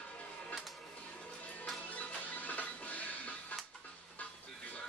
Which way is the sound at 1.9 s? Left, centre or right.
Left.